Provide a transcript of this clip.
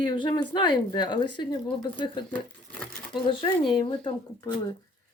І вже ми знаємо де, але сьогодні було безвиходне положення, і ми там купили.